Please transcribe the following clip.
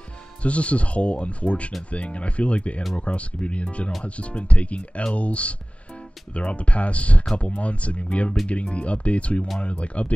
So it's just this whole unfortunate thing, and I feel like the Animal Crossing community in general has just been taking L's throughout the past couple months. I mean, we haven't been getting the updates we wanted, like updates.